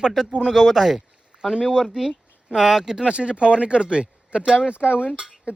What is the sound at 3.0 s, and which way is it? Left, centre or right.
Speech, right.